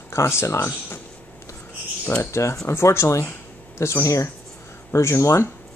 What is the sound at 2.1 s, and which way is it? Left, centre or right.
Speech, left.